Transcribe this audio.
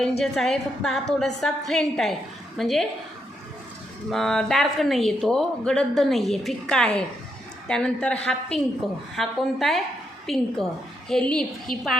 ऑरेंजच आहे, फक्त हा थोडासा फेंट आहे, म्हणजे डार्क नाही आहे, तो गडद नाही आहे, फिक्का आहे. त्यानंतर हा पिंक. हा कोणता आहे? पिंक. हे लीफ ही.